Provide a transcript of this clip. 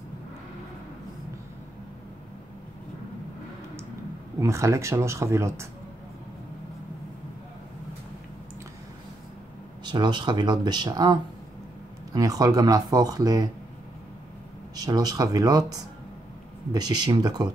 הוא מחלק 3 חבילות. 3 חבילות בשעה. אני יכול גם להפוך ל-3 חבילות ב-60 דקות.